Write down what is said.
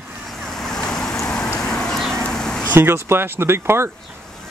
Can you go splash in the big part?